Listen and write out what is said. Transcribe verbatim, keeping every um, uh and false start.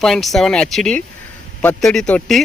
Point seven H D, பத்தடி தொட்டி.